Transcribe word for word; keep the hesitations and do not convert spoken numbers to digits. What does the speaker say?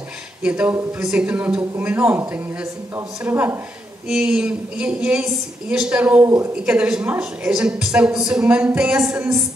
E então, por isso é que eu não estou com o meu nome, tenho assim para observar. E, e, e é isso, e este era o, e cada vez mais a gente percebe que o ser humano tem essa necessidade.